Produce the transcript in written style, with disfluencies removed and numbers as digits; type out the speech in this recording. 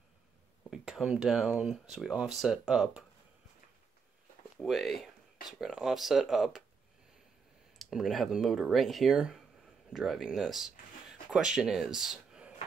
We come down, so we offset up way. So we're going to offset up, and we're going to have the motor right here driving this. Question is,